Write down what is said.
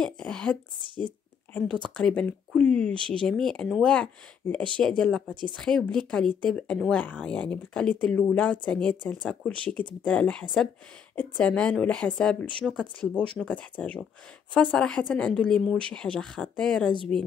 هاد السيد عنده تقريبا كل شيء، جميع أنواع الأشياء ديال la pâtisserie وب les qualités بانواعها، يعني بال qualité الأولى، الثانية، الثالثة، كل شيء كيتبدل على حسب الثمن وعلى حسب شنو كتطلبوا شنو كتحتاجوا. فصراحة عنده les moules شي حاجة خطيرة زوينة.